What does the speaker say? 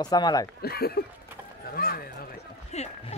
לא שם עליי.